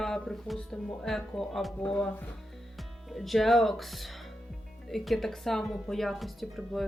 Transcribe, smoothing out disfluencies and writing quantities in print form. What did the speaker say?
Припустимо, Еко або Geox, яке так само по якості приблизно.